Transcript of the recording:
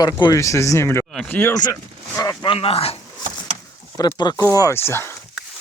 Паркуюся, знімлю. Так, я вже, опана, припаркувався.